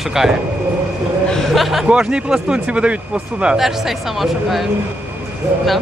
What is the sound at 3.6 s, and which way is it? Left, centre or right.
Speech, centre.